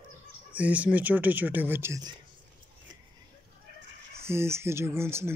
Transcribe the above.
तो इसमें छोटे छोटे बच्चे थे। ये इसके जो घोंसले।